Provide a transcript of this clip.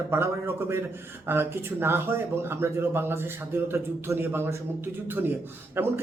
বাড়াবাড়ি রকমের কিছু না হয় এবং আমরা যেন বাংলাদেশের স্বাধীনতা যুদ্ধ নিয়ে, বাংলাদেশের মুক্তিযুদ্ধ নিয়ে, এমনকি।